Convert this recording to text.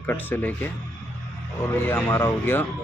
Cut से लेके, और ये हमारा हो गया।